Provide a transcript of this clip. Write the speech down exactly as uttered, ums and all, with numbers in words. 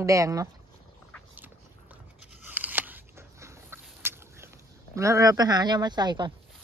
แดงๆเนาะ แล้วเราไปหาเนี่ยมาใส่ก่อน